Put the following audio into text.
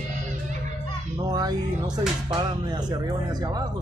No se disparan ni hacia arriba ni hacia abajo.